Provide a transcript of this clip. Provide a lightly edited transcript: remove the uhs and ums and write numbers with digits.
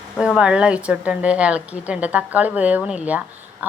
വെള്ളം ഒഴിച്ചിട്ടുണ്ട്, ഇളക്കിയിട്ടുണ്ട്. തക്കാളി വേവണില്ല.